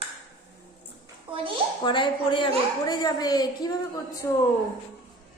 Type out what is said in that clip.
করি। কড়াই পড়ে যাবে, পড়ে যাবে। কিভাবে করছো?